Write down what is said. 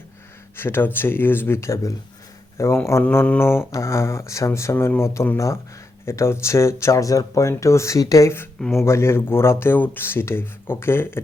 সেটা হচ্ছে ইউএসবি কেবল, এবং অন্যান্য স্যামসাংয়ের মতন না, এটা হচ্ছে চার্জার পয়েন্টেও সি টাইপ, মোবাইলের গোড়াতেও সি টাইপ। ওকে।